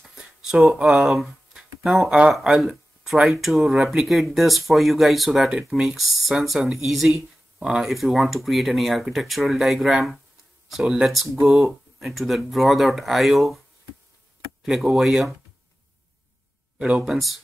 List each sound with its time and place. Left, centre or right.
0.1 s a sound: centre
0.8 s speech: centre
14.6 s speech: centre
16.7 s speech: right
17.0 s speech: centre